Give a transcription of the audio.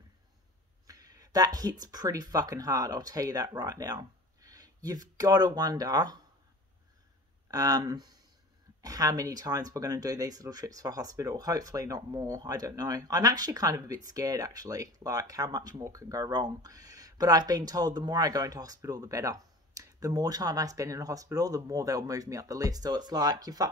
That hits pretty fucking hard, I'll tell you that right now. You've got to wonder how many times we're going to do these little trips for hospital. Hopefully not more. I don't know. I'm actually kind of a bit scared, actually, like how much more can go wrong. But I've been told the more I go into hospital, the better. The more time I spend in a hospital, the more they'll move me up the list. So it's like you fuck.